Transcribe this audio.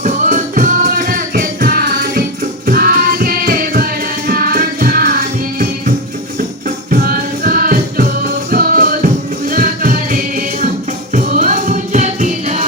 को छोड़ के सारे आगे बढ़ना जाने। हर कष्टों को दूर करे हम, ओ मुश्किल।